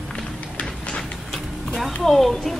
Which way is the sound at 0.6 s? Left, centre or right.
Left.